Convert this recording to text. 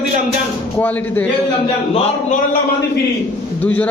দিলাম যান। কোয়ালিটি দেখে। দিয়ে দিলাম যান, নরের মাদি ফ্রি। দুই জোড়া।